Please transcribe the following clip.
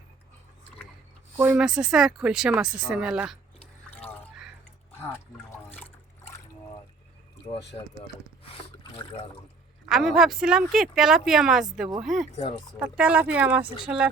কই মাছ আছে আর খলসে মাছ আছে মেলা। 8, 9, 9, 10, 11, 11। আমি ভাবছিলাম কি তেলাপিয়া মাছ দেবো, হ্যাঁ, তা তেলাপিয়া মাছ আসলে।